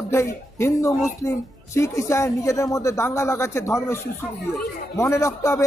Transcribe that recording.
মধ্যেই হিন্দু, মুসলিম, শিখ, ইসাই নিজেদের মধ্যে দাঙ্গা লাগাচ্ছে ধর্মের সুসুর দিয়ে। মনে রাখতে হবে।